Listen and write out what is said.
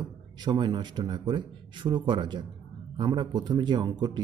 সময় নষ্ট না করে শুরু করা যাক। আমরা প্রথমে যে অঙ্কটি